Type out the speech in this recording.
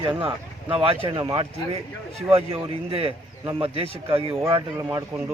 ನಾವು ಆಚರಣೆ ಮಾಡ್ತೀವಿ. ಶಿವಾಜಿಯವರು ಹಿಂದೆ ನಮ್ಮ ದೇಶಕ್ಕಾಗಿ ಹೋರಾಟಗಳು ಮಾಡಿಕೊಂಡು.